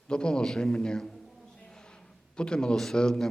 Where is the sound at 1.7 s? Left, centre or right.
Centre.